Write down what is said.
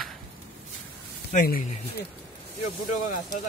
ल ल ल। यो बुटोको घाँस छ।